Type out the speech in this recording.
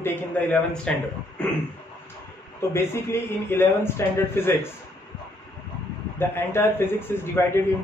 Take in the 11th standard. So basically in 11th standard physics, the entire physics is divided.